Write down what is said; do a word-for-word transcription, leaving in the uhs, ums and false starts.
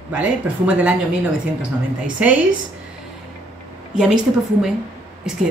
¿Vale? Perfume del año mil novecientos noventa y seis. Y a mí este perfume es que